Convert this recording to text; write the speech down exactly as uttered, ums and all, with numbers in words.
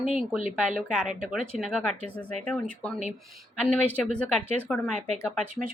ఇంక ఉల్లిపాయలు, క్యారెట్ కూడా చిన్నగా కట్ చేసేసి అయితే ఉంచుకోండి. అన్ని వెజిటేబుల్స్ కట్ చేసుకోవడం అయిపోయాక పచ్చిమిర్చి.